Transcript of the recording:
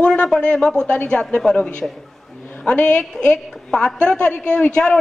સંપૂર્ણપણે એમાં પોતાની જાતને પરોવી શકે અને એક પાત્ર તરીકે વિચારો.